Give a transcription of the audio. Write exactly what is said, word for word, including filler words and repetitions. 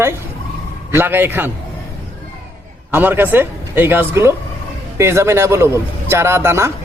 লাগাই খান। আমার কাছে এই গাছগুলো পেয়ে যাবেন অ্যাভেলেবল, চারা দানা।